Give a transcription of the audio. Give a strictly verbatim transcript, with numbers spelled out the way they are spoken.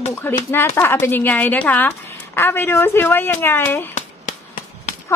บุคลิกหน้าตาเป็นยังไงนะคะอ่ะไปดูซิว่ายังไง